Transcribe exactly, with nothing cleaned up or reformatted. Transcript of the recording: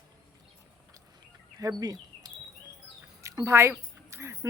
Heavy ভাই।